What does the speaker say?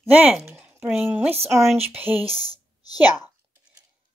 Then bring this orange piece here.